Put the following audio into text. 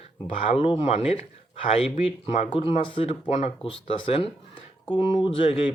ভালো মানের হাইব্রিড মাগুর মাছের পোনা খুঁজতেছেন, কোনো জায়গায়।